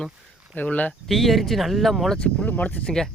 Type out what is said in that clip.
உள்ள தீ எரிஞ்சு நல்லா முளைச்சி புல் முளைச்சிச்சுங்க.